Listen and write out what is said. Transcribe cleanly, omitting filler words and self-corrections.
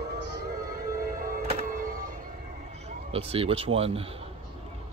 Let's see which one.